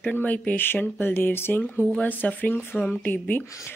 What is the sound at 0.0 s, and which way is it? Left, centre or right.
Speech, left.